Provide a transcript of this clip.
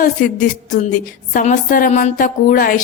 సిద్ధిస్తుంది. సంవత్సరమంతా కూడా.